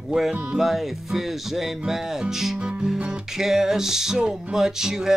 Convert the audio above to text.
When life is a match, care so much you